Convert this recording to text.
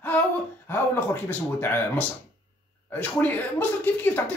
هاو الآخر كيف اسمه تاع مصر، شكون مصر كيف كيف تعطيك.